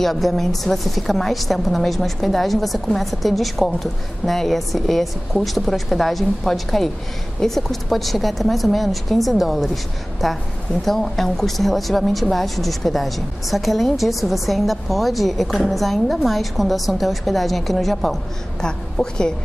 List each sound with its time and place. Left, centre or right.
0.0 s a woman's voice: centre